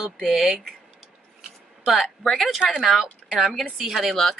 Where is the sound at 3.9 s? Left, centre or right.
Centre.